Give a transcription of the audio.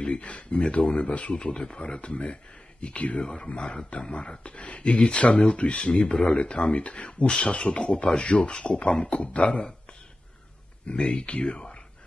იმედოვნებას უწოდებ არად მე იგივე ვარ მარად და მარად. იგიცა მელტვის მიბრალეთ ამით, უსასოდ ყოფა ჟობს ყოფა მკვდარად. მე იგივე ვარ.